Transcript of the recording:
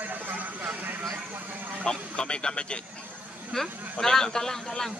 ของเมฆดำไปเจ๊ กำลัง กำลัง กำลัง